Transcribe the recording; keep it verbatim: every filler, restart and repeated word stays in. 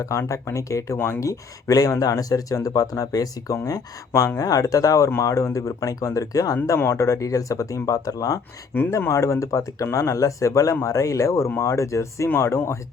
Contact பண்ணி கேட்டு வாங்கி விலையை வந்து அனுசரித்து வந்து பார்த்தோன்னா பேசிக்கோங்க. வாங்க, அடுத்ததாக ஒரு மாடு வந்து விற்பனைக்கு வந்திருக்கு. அந்த மாட்டோட டீட்டெயில்ஸை பற்றியும் பார்த்துடலாம். இந்த மாடு வந்து பார்த்துக்கிட்டோம்னா நல்லா செவல மறையில் ஒரு மாடு, ஜெர்சி மாடும்.